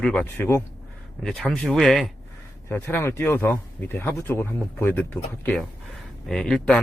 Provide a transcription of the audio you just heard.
마치고 이제 잠시 후에 제가 차량을 띄워서 밑에 하부 쪽을 한번 보여드리도록 할게요. 예, 일단.